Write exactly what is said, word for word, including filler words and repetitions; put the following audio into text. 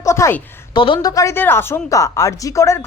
কথায় তদন্তকারীদের আশঙ্কা, আরজিকরের।